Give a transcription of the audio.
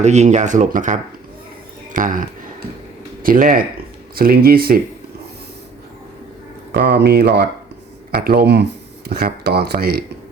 หรือยิงยาสลบนะครับ ชิ้นแรกสลิง20 ก็มีหลอดอัดลมนะครับ ต่อใส่